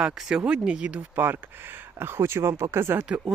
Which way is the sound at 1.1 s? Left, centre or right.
Right.